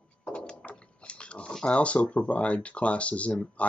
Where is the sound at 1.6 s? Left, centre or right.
Left.